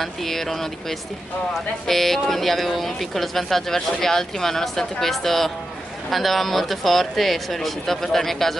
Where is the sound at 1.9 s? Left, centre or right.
Centre.